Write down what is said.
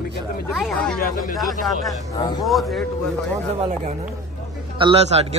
बहुत हिट हुआ। कौन सा वाला गाना? अल्लाह साट।